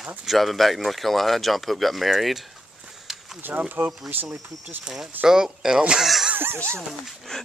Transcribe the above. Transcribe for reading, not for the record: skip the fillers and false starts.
Driving back to North Carolina, John Pope got married. John Pope recently pooped his pants. Oh, and there's some.